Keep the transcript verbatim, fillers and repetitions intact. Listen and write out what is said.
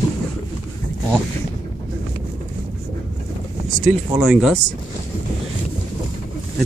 Oh, still following us.